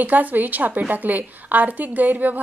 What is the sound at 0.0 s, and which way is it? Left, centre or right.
A woman's voice, right.